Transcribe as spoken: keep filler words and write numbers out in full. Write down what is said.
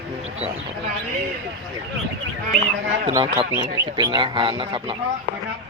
ขณะนี้ พี่น้องครับนี่ที่เป็นอาหารนะครับเนาะ นะครับ